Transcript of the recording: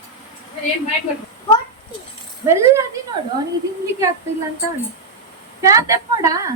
ಮೆಲ್ಲ ನೋಡು, ಅವನಿಗೆ ತಿನ್ಲಿಕ್ಕೆ ಆಗ್ತಿಲ್ಲ ಅಂತ ಅವನು. ಫ್ಯಾನ್ ತೆಪ್ಪೋಡ.